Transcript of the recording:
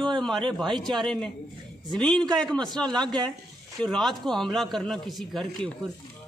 जो हमारे भाईचारे में ज़मीन का एक मसला अलग है कि रात को हमला करना किसी घर के ऊपर।